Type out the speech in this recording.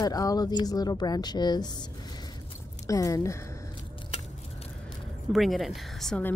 Cut all of these little branches and bring it in. So let